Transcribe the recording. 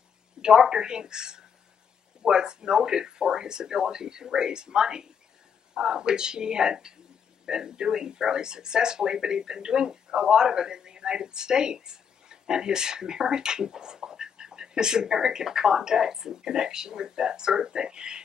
Dr. Hincks was noted for his ability to raise money, which he had been doing fairly successfully, but he'd been doing a lot of it in the United States, and his American contacts and connection with that sort of thing.